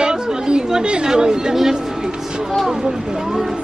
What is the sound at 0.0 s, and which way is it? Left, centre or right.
Chatter, right.